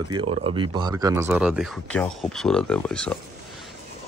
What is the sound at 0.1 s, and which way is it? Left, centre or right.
Speech, centre.